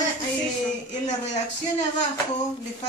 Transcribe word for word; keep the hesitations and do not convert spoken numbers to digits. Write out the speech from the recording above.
Eh, en la redacción abajo le falta.